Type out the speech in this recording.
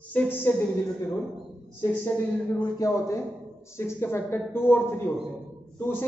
6 से divisibility rule. 6 से divisibility rule क्या होते हैं? 6 के फैक्टर 2 और 3 होते हैं। 2 से।